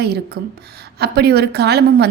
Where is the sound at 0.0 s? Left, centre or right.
Right.